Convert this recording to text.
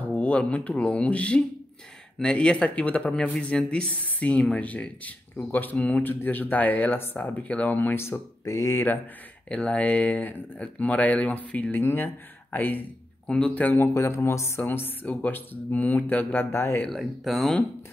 Rua, muito longe, né? E essa aqui eu vou dar pra minha vizinha de cima, gente. Eu gosto muito de ajudar ela, sabe? Que ela é uma mãe solteira, mora ela e uma filhinha. Aí, quando tem alguma coisa na promoção, eu gosto muito de agradar ela. Então,